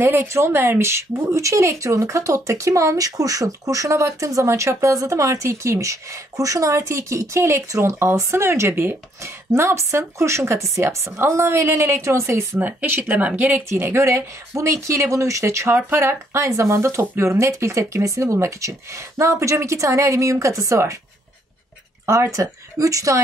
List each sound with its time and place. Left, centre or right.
0.0 s speech: right
12.5 s speech: right
22.0 s speech: right